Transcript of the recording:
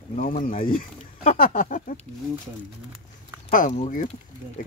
නෝමන් අයියේ. ආ මොකේ?